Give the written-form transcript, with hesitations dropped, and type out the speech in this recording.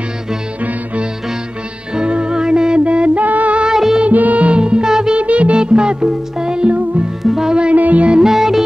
ಕಾಣದ ದಾರಿಗೆ ಕವಿದಿದೆ ಕತ್ತಲು ಬವಣೆಯ ನಡಿ.